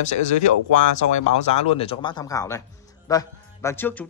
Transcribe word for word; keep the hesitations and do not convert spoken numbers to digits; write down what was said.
Em sẽ giới thiệu qua xong em báo giá luôn để cho các bác tham khảo này. Đây, đằng trước chúng.